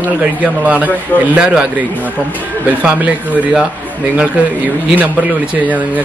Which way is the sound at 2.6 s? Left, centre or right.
Centre.